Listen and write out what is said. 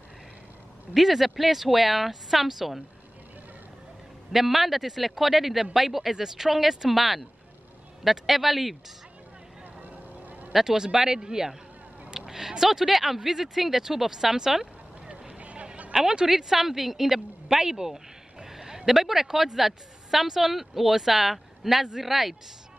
This is a place where Samson, the man that is recorded in the Bible as the strongest man that ever lived, that was buried here. So today I'm visiting the tomb of Samson. I want to read something in the Bible. The Bible records that Samson was a Nazirite.